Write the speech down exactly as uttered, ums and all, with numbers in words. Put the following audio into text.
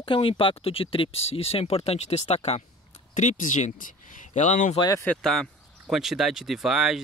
Qual é o impacto de trips? Isso é importante destacar. Trips, gente, ela não vai afetar quantidade de vagens,